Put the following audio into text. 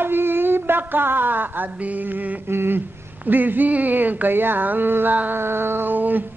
في بقاء بفيك يا الله.